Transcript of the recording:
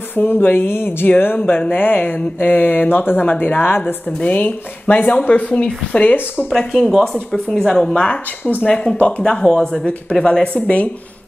Fundo aí de âmbar, né? Notas amadeiradas também, mas é um perfume fresco para quem gosta de perfumes aromáticos, né? Com toque da rosa, viu? Que prevalece bem.